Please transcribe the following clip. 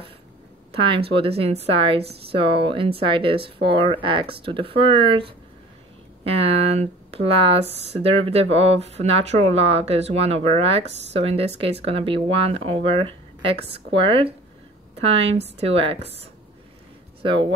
Times what is inside, so inside is 4x to the third, and plus derivative of natural log is 1 over x, so in this case it's going to be 1 over x squared times 2x. So